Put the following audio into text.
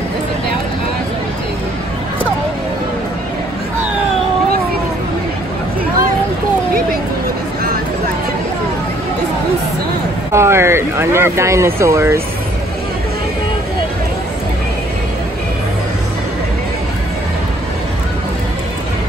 There's 1,000 eyes on the table. Hard on their dinosaurs.